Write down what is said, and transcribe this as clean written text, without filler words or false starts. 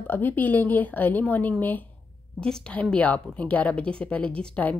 अभी पी लेंगे early morning में, जिस टाइम भी आप उठें, 11 बजे से पहले जिस टाइम।